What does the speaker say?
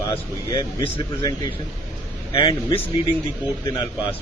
پاس ہوئی ہے، misrepresentation and misleading the court دے نال پاس۔